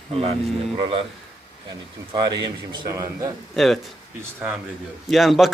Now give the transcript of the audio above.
Allah'ın izniyle buralar yani tüm fare yemişim zamanında Evet. biz tamir ediyoruz. Yani bak.